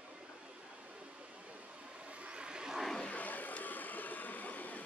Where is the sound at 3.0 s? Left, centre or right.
Left.